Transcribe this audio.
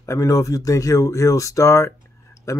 Let me know if you think he'll start. Let